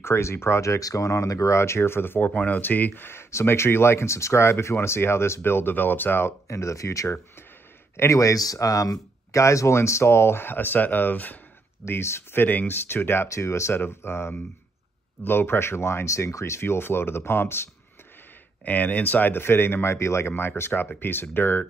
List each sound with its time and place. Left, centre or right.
0.0 s speech: left
6.4 s speech: left
11.9 s speech: left
13.3 s speech: left
18.7 s speech: left